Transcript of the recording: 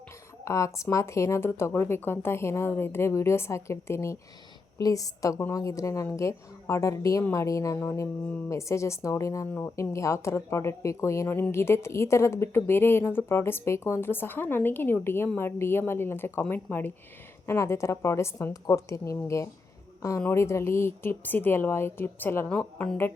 ಅಕಸ್ಮಾತ್ ಏನಾದರೂ ತೊಗೊಳ್ಬೇಕು ಅಂತ ಏನಾದರೂ ಇದ್ದರೆ ವೀಡಿಯೋಸ್ ಹಾಕಿರ್ತೀನಿ. ಪ್ಲೀಸ್ ತೊಗೊಂಡೋಗಿದ್ರೆ ನನಗೆ ಆರ್ಡರ್ DM ಮಾಡಿ. ನಾನು ನಿಮ್ಮ ಮೆಸೇಜಸ್ ನೋಡಿ ನಾನು ನಿಮ್ಗೆ ಯಾವ ಥರದ ಪ್ರಾಡಕ್ಟ್ ಬೇಕು, ಏನೋ, ನಿಮ್ಗೆ ಇದೇ ಈ ಥರದ್ದು ಬಿಟ್ಟು ಬೇರೆ ಏನಾದರೂ ಪ್ರಾಡಕ್ಟ್ಸ್ ಬೇಕು ಅಂದರೂ ಸಹ ನನಗೆ ನೀವು DM ಮಾಡಿ. DM ಅಲ್ಲಿ ಇಲ್ಲಾಂದರೆ ಕಾಮೆಂಟ್ ಮಾಡಿ, ನಾನು ಅದೇ ಥರ ಪ್ರಾಡಕ್ಟ್ಸ್ ತಂದು ಕೊಡ್ತೀನಿ ನಿಮಗೆ. ನೋಡಿ, ಇದರಲ್ಲಿ ಈ ಕ್ಲಿಪ್ಸ್ ಇದೆ ಅಲ್ವಾ, ಈ ಕ್ಲಿಪ್ಸ್ ಎಲ್ಲನೂ 100.